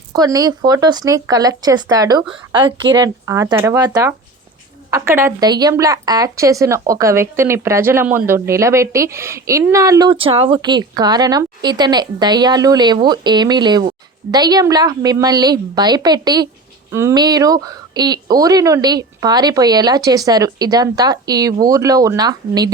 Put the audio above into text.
కొన్ని ఫొటోస్ని కలెక్ట్ చేస్తాడు ఆ కిరణ్. ఆ తర్వాత అక్కడ దయ్యంలా యాక్ట్ చేసిన ఒక వ్యక్తిని ప్రజల ముందు నిలబెట్టి, ఇన్నాళ్ళు చావుకి కారణం ఇతనే, దయ్యాలు లేవు ఏమీ లేవు, దయ్యంలా మిమ్మల్ని భయపెట్టి మీరు ఈ ఊరి నుండి పారిపోయేలా చేశారు, ఇదంతా ఈ ఊర్లో ఉన్న నిధి.